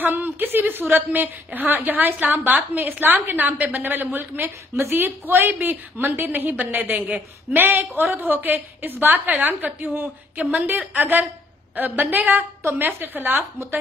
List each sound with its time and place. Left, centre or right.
0.0 s a woman's voice: right